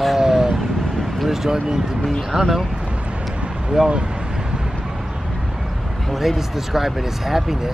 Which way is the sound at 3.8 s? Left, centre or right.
Right.